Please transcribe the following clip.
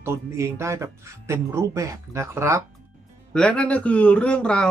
ตนเองได้แบบเต็มรูปแบบนะครับ และนั่นก็คือเรื่องราว